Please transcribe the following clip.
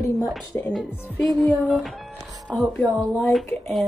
Pretty much the end of this video. I hope y'all like and